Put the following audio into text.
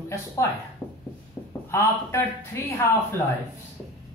Square. After 3 half lives,